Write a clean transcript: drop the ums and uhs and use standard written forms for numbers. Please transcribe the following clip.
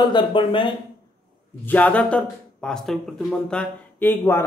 दर्पण में ज़्यादातर वास्तविक प्रतिबिंब बनता है। एक बार।